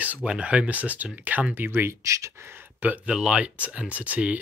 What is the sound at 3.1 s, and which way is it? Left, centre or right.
Speech, centre.